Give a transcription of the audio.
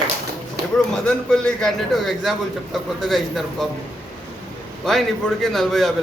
ఇప్పుడు మదనపల్లి క్యాండిడేట్ ఒక ఎగ్జాంపుల్ చెప్తా, కొత్తగా ఇచ్చినారు పాపం. ఆయన ఇప్పటికే 40-50.